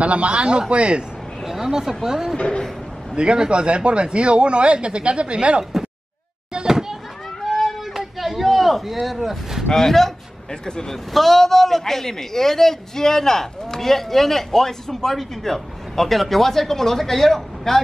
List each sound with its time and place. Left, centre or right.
0.0 s speech: right
1.4 s speech: centre
2.3 s speech: left
3.2 s speech: right
6.7 s children playing: centre
7.4 s a sound: centre
9.0 s speech: centre
9.7 s a man's voice: centre
10.6 s a man's voice: centre
11.1 s a man's voice: centre